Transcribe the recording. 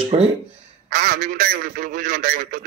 మీకు ఉంటాయి ఇప్పుడు పూజలు ఉంటాయి.